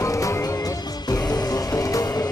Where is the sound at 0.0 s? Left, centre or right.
Left.